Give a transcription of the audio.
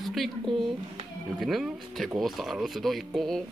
도 있고, 여기는 스테고사우루스도 있고.